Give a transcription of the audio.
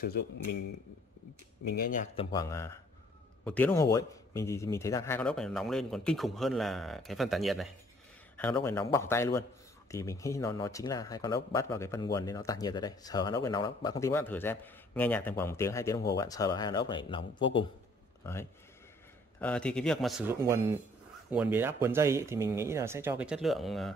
Sử dụng mình nghe nhạc tầm khoảng 1 tiếng đồng hồ ấy, mình thấy rằng hai con ốc này nóng lên còn kinh khủng hơn là cái phần tản nhiệt này. Hai con ốc này nóng bỏng tay luôn. Thì mình nghĩ nó chính là hai con ốc bắt vào cái phần nguồn nên nó tản nhiệt ở đây. Sờ con ốc này nóng lắm, bạn không tin bạn thử xem. Nghe nhạc tầm khoảng 1 tiếng 2 tiếng đồng hồ, bạn sờ vào hai con ốc này nóng vô cùng. Đấy. Thì cái việc mà sử dụng nguồn biến áp cuốn dây ấy, thì mình nghĩ là sẽ cho cái chất lượng.